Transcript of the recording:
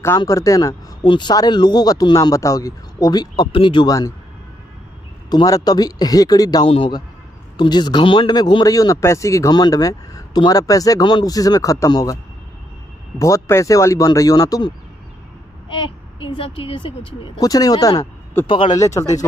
काम करते हैं ना, उन सारे लोगों का तुम नाम बताओगी, वो भी अपनी जुबानी। तुम्हारा तभी हेकड़ी डाउन होगा। तुम जिस घमंड में घूम रही हो ना, पैसे की घमंड में, तुम्हारा पैसे घमंड उसी समय खत्म होगा। बहुत पैसे वाली बन रही हो ना तुम। इन सब चीजों से कुछ नहीं होता। कुछ नहीं होता ना, तो पकड़ ले चलते इसको।